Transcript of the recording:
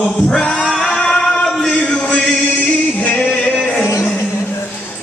Proudly we hailed.